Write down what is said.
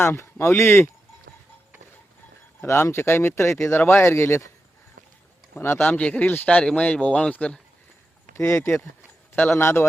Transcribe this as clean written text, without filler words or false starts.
माऊली. आता आमचे काही मित्र आहेत, ते जरा बाहेर गेलेत, पण आता आमचे एक रील स्टार आहे महेश भाऊ वाळुंजकर, ते येतात. चला नादवा.